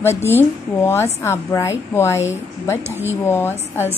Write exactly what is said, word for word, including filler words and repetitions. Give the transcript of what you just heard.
Vadim was a bright boy, but he was also.